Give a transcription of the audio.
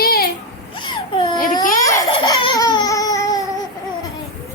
এটা কে?